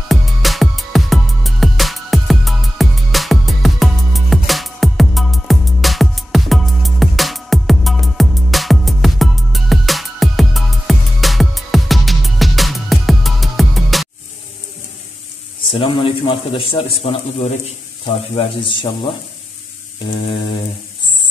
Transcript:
Selamünaleyküm arkadaşlar. Ispanaklı börek tarifi vereceğiz inşallah.